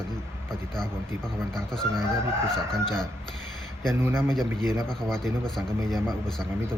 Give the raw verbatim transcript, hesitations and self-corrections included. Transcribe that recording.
ปฏิตาโหนติภควันตังทัสนายะภิกขุสังคัญจะ ยันนูนะมะยัมปิเยนะภควาเตนุปสังกเมยามะอุปสังกมิต